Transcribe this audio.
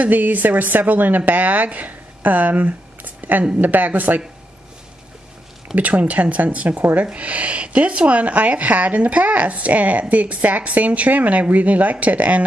Of these, there were several in a bag, and the bag was like between 10 cents and a quarter. This one I have had in the past, and the exact same trim, and I really liked it, and